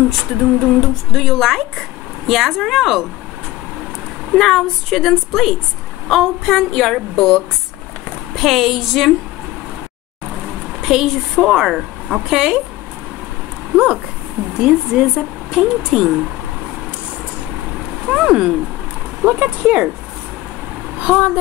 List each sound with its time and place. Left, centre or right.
0.1 s speech: centre
4.3 s a woman's voice: centre
8.4 s speech: centre
10.8 s a woman's voice: centre
14.6 s a woman's voice: centre
18.1 s a woman's voice: centre
19.2 s speech: right
21.0 s speech: centre